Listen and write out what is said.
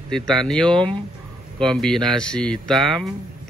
Titanium kombinasi hitam.